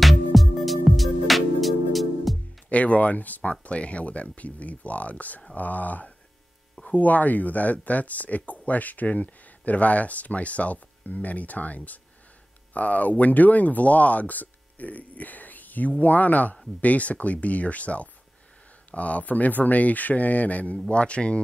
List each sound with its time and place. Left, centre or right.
0.0 s music: centre
2.7 s speech: left
3.6 s speech: left